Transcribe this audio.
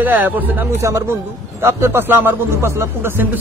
গায়ে পড়ছেন? আমি বলছি আমার বন্ধু। আপনার পাসলা আমার বন্ধুর পাসলা পুরো সেম।